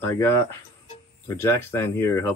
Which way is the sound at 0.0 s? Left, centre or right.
Centre.